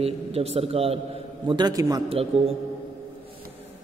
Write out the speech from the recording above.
जब सरकार मुद्रा की मात्रा को।